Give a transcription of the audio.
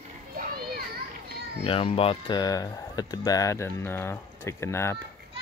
Yeah, I'm about to hit the bed and take a nap.